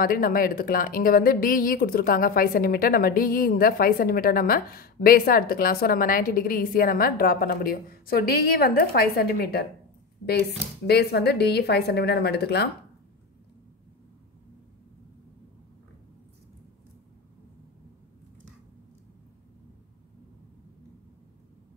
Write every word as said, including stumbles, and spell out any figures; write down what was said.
மாதிரி நம்ம எடுத்துக்கலாம். இங்கே வந்து டிஇ கொடுத்துருக்காங்க ஃபைவ் சென்டிமீட்டர். நம்ம டிஇ இந்த ஃபைவ் சென்டிமீட்டர் நம்ம பேஸாக எடுத்துக்கலாம். ஸோ நம்ம நைன்ட்டி டிகிரி ஈஸியாக நம்ம ட்ரா பண்ண முடியும். ஸோ டிஇ வந்து five centimetre base base வந்து DE five centimetre நம்ம எடுத்துக்கலாம்.